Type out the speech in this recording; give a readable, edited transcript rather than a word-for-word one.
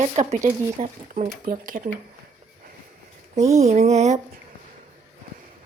ก๊สกับปิดได้ดีนะครับ มันเปลืองแก๊สนะ นี่เป็นไงครับ